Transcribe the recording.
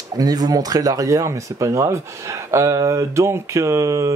Ni vous montrer l'arrière, mais c'est pas grave. Donc.